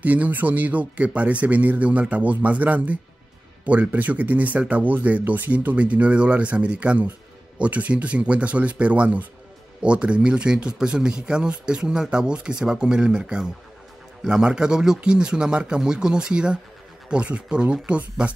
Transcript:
Tiene un sonido que parece venir de un altavoz más grande. Por el precio que tiene este altavoz de 229 dólares americanos, 850 soles peruanos o 3.800 pesos mexicanos, es un altavoz que se va a comer el mercado. La marca W King es una marca muy conocida por sus productos.